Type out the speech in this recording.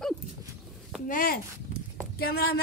میں کیمرہ۔